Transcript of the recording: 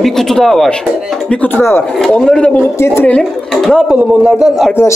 Bir kutu daha var. Bir kutu daha var. Onları da bulup getirelim. Ne yapalım onlardan? Arkadaşlar.